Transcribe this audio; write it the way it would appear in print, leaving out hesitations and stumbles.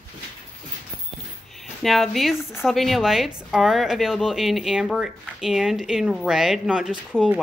Now these Sylvania lights are available in amber and in red, not just cool